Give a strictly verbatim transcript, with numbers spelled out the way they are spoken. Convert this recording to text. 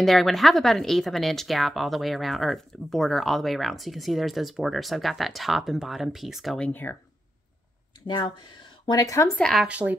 And there I'm gonna have about an eighth of an inch gap all the way around, or border all the way around. So you can see there's those borders. So I've got that top and bottom piece going here. Now, when it comes to actually